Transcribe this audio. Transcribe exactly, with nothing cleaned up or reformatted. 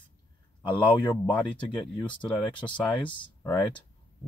Allow your body to get used to that exercise, right?